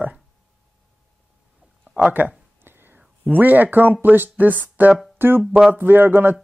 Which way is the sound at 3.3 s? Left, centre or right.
Right.